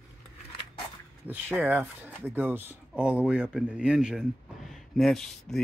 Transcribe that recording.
The shaft that goes all the way up into the engine, and that's the